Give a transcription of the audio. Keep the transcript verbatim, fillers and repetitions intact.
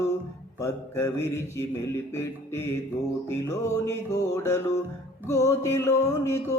పక్క విరిచి మెలిపెట్టే గోతిలోని గోడలు, గోతిలోని.